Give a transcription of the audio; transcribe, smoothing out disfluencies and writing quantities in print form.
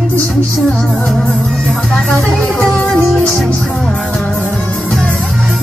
的双手，飞到你身旁。